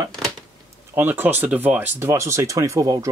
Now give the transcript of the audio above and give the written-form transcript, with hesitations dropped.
On across the device will say 24 volt.